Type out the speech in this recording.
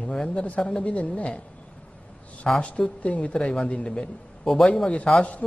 එහෙම වැන්දට සරණ බිඳෙන්නේ නැහැ. ශාස්තෘත්වයෙන් විතරයි වඳින්න බැරි. ඔබයි මගේ ශාස්තෘ.